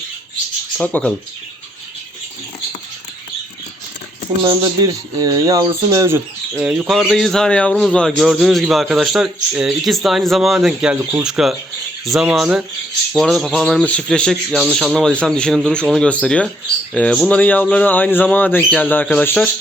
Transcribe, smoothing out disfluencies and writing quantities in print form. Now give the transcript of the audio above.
Kalk bakalım. Bunların da bir yavrusu mevcut. Yukarıda 7 tane yavrumuz var gördüğünüz gibi arkadaşlar. İkisi de aynı zamana denk geldi, kuluçka zamanı. Bu arada papağanlarımız çiftleşecek. Yanlış anlamadıysam dişinin duruşu onu gösteriyor. Bunların yavruları aynı zamana denk geldi arkadaşlar.